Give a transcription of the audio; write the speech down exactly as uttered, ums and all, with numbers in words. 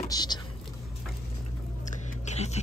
Can I fix